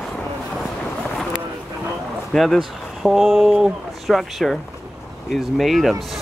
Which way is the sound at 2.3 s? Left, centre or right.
Centre.